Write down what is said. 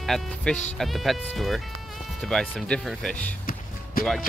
At the pet store to buy some different fish. We bought.